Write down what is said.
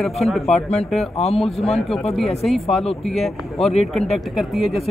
Corruption department आम मुलजमान के ऊपर भी ऐसे ही फ़आल होती है और रेड कंडक्ट करती है जैसे।